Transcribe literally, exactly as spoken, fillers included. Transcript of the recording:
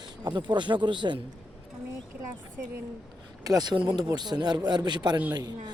আপনি পড়াশোনা করেছেন? আমি class seven. Class seven পর্যন্ত পড়ছেন, আর আর বেশি পারেন নাই? না।